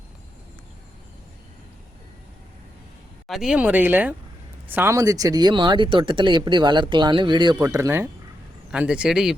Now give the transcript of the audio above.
பதிய முறையில் சாமந்தி செடியை மாடி தோட்டத்தில் எப்படி வளர்க்கலான்னு வீடியோ போட்டிருந்தேன். அந்த செடி.